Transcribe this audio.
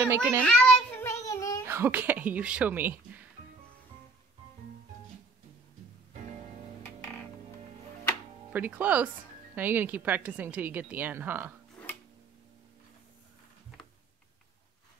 To make an N? I like to make an N. Okay, you show me. Pretty close. Now you're going to keep practicing till you get the N, huh?